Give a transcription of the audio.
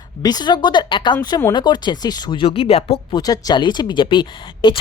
বিশেষজ্ঞদের একাংশ মনে করছেন সেই সুযোগই ব্যাপক প্রচার চালিয়েছে বিজেপি।